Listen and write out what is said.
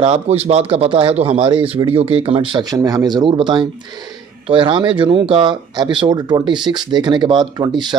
आपको इस बात का पता है तो हमारे इस वीडियो के कमेंट सेक्शन में हमें ज़रूर बताएं। तो एहराम जुनून का एपिसोड 26 देखने के बाद 27।